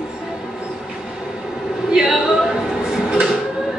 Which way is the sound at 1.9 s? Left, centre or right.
Centre.